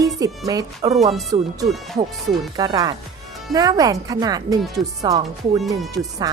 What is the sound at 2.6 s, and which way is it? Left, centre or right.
A woman's voice, centre.